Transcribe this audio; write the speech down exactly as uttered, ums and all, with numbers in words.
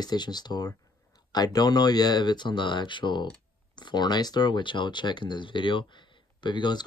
PlayStation Store. I don't know yet if it's on the actual Fortnite store, which I'll check in this video. But if you guys